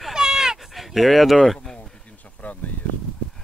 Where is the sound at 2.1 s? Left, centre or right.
Left.